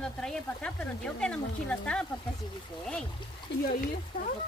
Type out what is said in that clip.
Lo traía para acá, pero digo que en la mochila estaba, porque así dice ella. Y ahí está.